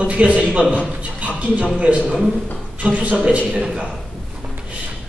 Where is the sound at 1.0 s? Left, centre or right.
Right.